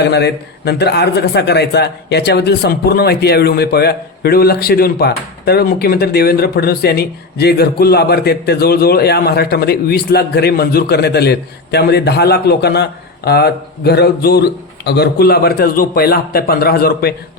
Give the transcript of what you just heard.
लागणार आहेत, नंतर अर्ज कसा करायचा, याच्याबद्दल संपूर्ण माहिती या व्हिडिओमध्ये पाहूया. व्हिडिओ लक्ष देऊन पहा. तर मुख्यमंत्री देवेंद्र फडणवीस यांनी जे घरकुल लाभार्थी आहेत, ते जवळजवळ या महाराष्ट्रामध्ये 20 लाख घरे मंजूर करण्यात आले आहेत. त्यामध्ये 10 लाख लोकांना घर जो घरकुल लाभार्थ्याचा जो पहिला हप्ता आहे 15,000 रुपये.